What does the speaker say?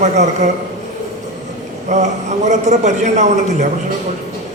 ക്കാർക്ക് അങ്ങനെ അത്ര പരിചയം ഉണ്ടാവണമെന്നില്ല. പക്ഷേ.